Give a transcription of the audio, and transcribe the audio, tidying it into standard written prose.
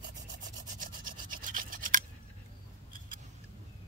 (no speech)